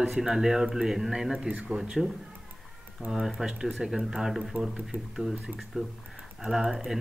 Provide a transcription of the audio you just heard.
కావాల్సిన లేఅవుట్లు ఎన్నైనా తీసుకోవచ్చు. First, second, third, fourth, fifth, sixth అలా.